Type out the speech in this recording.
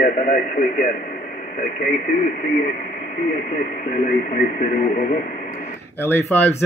Have a nice weekend. K2 CSX LA50, over. LA50.